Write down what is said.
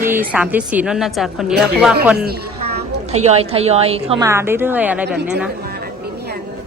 ที่ 3 ที่ 4 นั่นน่าจะคนเยอะ เพราะว่าคนทยอยทยอยเข้ามาเรื่อยๆ อะไรแบบเนี้ยนะ อันปีนี้อัน